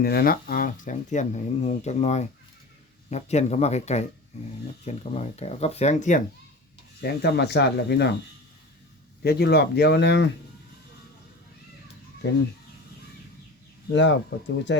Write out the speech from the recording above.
นี่แหละเนาะเอาแสงเทียนให้เห็นหงจักหน่อย นับเทียนเข้ามาใกล้ๆนับเทียนเข้ามาใกล้ๆเอากับแสงเทียน แสงธรรมชาติแหละพี่น้อง เดี๋ยวอยู่รอบเดียวนึง เป็น เล่าประตูใจ